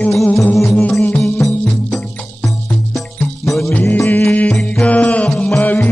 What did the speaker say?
Menikoh mari.